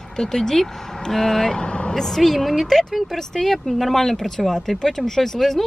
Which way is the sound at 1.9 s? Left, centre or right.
Centre.